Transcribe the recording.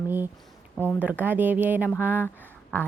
ఓం దుర్గాదేవ్యై నమః.